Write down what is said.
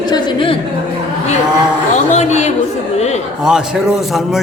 비춰주는 이 어머니의 모습을 아, 새로운 삶을.